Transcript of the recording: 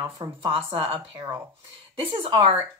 From Fasa Apparel. This is our